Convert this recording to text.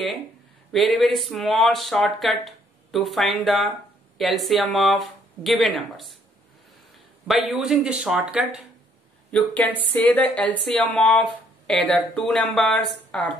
A very very small shortcut to find the LCM of given numbers. By using this shortcut, you can say the LCM of either two numbers or